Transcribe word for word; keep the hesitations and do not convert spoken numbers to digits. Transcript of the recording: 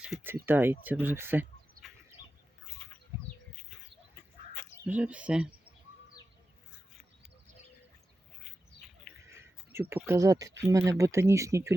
Відцвітається вже все. Вже все. Хочу показати, тут у мене ботанічні тюльпани.